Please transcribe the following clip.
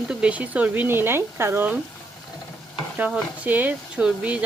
কিন্তু বেশি চর্বি নিই নাই, কারণ এটা হচ্ছে চর্বি।